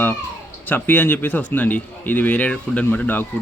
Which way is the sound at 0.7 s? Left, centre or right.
Left.